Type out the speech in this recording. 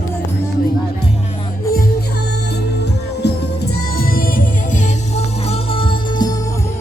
ยังทำใจคน